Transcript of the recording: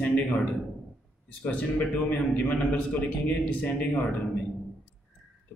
Descending order. इस question number 2 में हम गिवन नंबर्स को लिखेंगे डिसेंडिंग ऑर्डर में। तो।